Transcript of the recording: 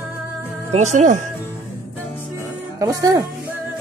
Kumusta na? Kamusta na?